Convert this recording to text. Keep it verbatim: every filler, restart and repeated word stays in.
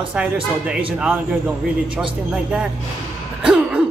Outsider, so the Asian Islander don't really trust him like that.